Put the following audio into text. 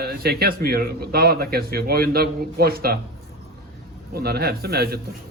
Şey kesmiyor, davar da kesiyor. Koyunda, koç da. Bunların hepsi mevcuttur.